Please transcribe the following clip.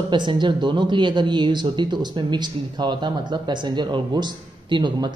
और पैसेंजर दोनों के लिए अगर ये यूज होती तो उसमें मिक्स्ड लिखा होता, मतलब पैसेंजर और गुड्स तीनों, मतलब।